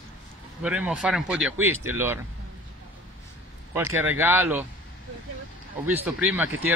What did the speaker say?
Vorremmo fare un po' di acquisti allora. Qualche regalo. Ho visto prima che ti